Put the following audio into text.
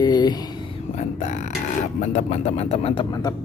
Mantap, mantap, mantap, mantap, mantap, mantap.